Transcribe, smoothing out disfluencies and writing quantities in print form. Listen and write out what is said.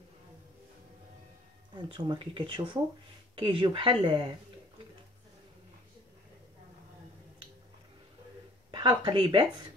هانتوما كي كتشوفوا كيجيو بحال قليبات.